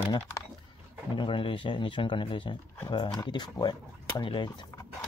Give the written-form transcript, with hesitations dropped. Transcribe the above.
Na. Medium karne loi ase, neutral karne loi ase, negative wire karne loi ase.